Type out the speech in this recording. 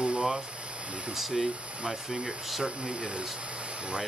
Off, and you can see my finger certainly is right.